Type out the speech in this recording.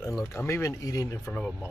And look, I'm even eating in front of a mall.